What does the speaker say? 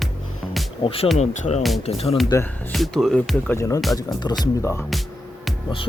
옵션은 차량은 괜찮은데 시트 에어백까지는 아직 안 들었습니다.